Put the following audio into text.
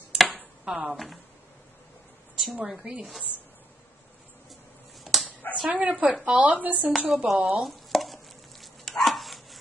Two more ingredients. So I'm going to put all of this into a bowl.